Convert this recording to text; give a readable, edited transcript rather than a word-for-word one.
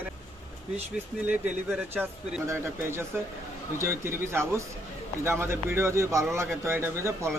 20 piece নিলে delivery charge free. আমাদের একটা পেজ আছে বিজয় three piece house. যদি আমাদের ভিডিও যদি ভালো লাগে তো এটা পেজে ফলো।